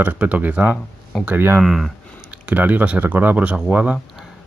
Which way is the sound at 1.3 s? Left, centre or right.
Right.